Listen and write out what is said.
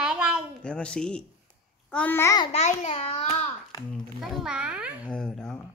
Đây con sĩ. Con má ở đây nè. Ừ, con má. Ừ, đó.